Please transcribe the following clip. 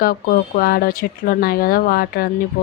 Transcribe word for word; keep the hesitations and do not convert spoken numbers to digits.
ఆడ చెట్లు ఉన్నాయి కదా వాటర్ అన్ని.